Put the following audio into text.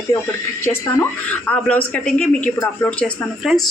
అయితే ఒకటి కట్ చేస్తాను. ఆ బ్లౌజ్ కటింగ్ మీకు ఇప్పుడు అప్లోడ్ చేస్తాను ఫ్రెండ్స్.